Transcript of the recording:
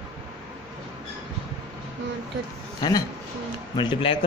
है ना? मल्टीप्लाई।